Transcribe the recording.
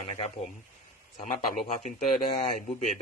นะครับผม สามารถปรับ low pass filter ได้ boost bass.